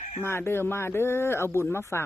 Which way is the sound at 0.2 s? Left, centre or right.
Left.